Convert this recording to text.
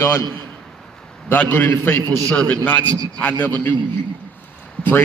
Done, thy good and faithful servant, not I never knew you. Pray.